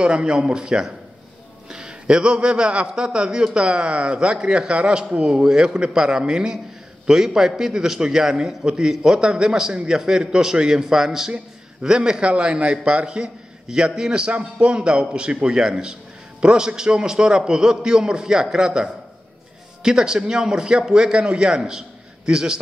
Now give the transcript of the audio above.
Τώρα μια ομορφιά. Εδώ βέβαια αυτά τα δύο τα δάκρυα χαράς που έχουν παραμείνει, το είπα επίτηδες στο Γιάννη, ότι όταν δεν μας ενδιαφέρει τόσο η εμφάνιση, δεν με χαλάει να υπάρχει, γιατί είναι σαν πόντα, όπως είπε ο Γιάννης. Πρόσεξε όμως τώρα από εδώ τι ομορφιά, κράτα. Κοίταξε μια ομορφιά που έκανε ο Γιάννης. Τη